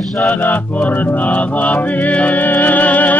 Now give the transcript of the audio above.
La jornada bien.